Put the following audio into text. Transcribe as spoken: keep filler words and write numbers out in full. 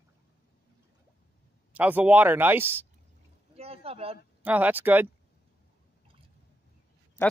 How's the water? Nice? Yeah, it's not bad. Oh, that's good.